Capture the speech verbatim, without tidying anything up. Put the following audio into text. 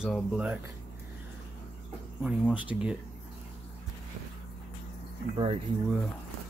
All black. When he wants to get bright, he will.